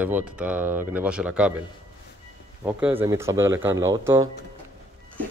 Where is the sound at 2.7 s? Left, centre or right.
Centre.